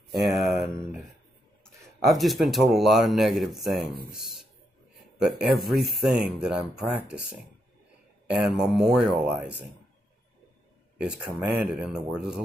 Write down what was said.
And I've just been told a lot of negative things, but everything that I'm practicing and memorializing is commanded in the word of the